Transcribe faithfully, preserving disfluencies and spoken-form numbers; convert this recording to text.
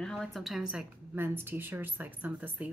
You know how like sometimes like men's t-shirts, like some of the sleeves